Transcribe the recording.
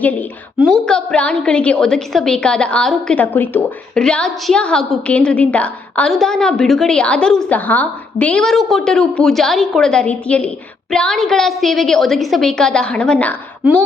ಮೂಕ ಪ್ರಾಣಿಗಳಿಗೆ ಒದಗಿಸಬೇಕಾದ ಆರೋಗ್ಯದ ಕುರಿತು ರಾಜ್ಯ ಹಾಗೂ ಕೇಂದ್ರದಿಂದ ಅನುದಾನ ಬಿಡುಗಡೆಯಾದರೂ ಸಹ ದೇವರು ಕೊಟ್ಟರೂ ಪೂಜಾರಿ ಕೊಡದ ರೀತಿಯಲ್ಲಿ ಪ್ರಾಣಿಗಳ ಸೇವೆಗೆ ಒದಗಿಸಬೇಕಾದ ಹಣವನ್ನು.